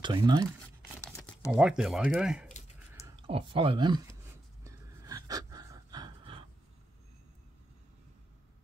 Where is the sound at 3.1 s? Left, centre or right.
Right.